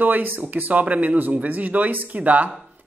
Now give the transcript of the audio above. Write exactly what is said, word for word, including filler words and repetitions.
dois, o que sobra é menos um vezes dois, que dá